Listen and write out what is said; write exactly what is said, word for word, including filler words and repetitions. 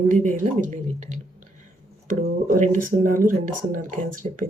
రెండు వేల మిల్లీలీటర్లు. ఇప్పుడు రెండు సున్నాలు రెండు సున్నాలు క్యాన్సిల్ అయిపోయింది.